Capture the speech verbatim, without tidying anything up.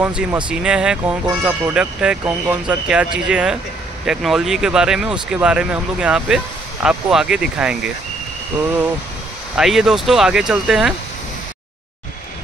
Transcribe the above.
कौन सी मशीनें हैं, कौन कौन सा प्रोडक्ट है, कौन कौन सा क्या चीज़ें हैं टेक्नोलॉजी के बारे में, उसके बारे में हम लोग यहाँ पे आपको आगे दिखाएंगे। तो आइए दोस्तों आगे चलते हैं।